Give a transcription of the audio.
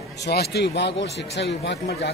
स्वास्थ्य विभाग और शिक्षा विभाग में।